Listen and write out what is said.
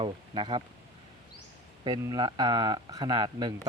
นะครับ เป็นขนาด1